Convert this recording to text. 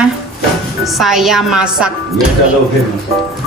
Saya masak.